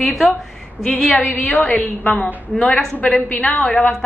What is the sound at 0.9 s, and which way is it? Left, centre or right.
Speech, left.